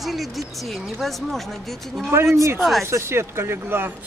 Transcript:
Детей невозможно, дети не В могут больницу спать. Соседка легла.